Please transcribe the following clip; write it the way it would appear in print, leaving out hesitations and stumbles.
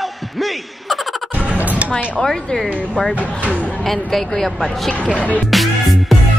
Me! My order, barbecue. And kay Kuya pa, chicken.